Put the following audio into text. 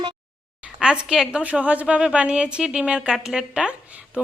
আজকে একদম সহজভাবে বানিয়েছি ডিমের কাটলেটটা।